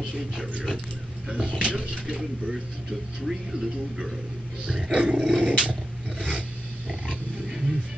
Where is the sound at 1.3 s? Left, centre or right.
Right.